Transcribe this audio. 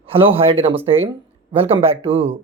Hello, hi అండి, నమస్తే. Welcome back to